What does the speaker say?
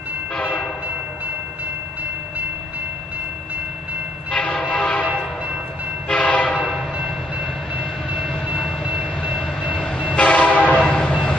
(no speech)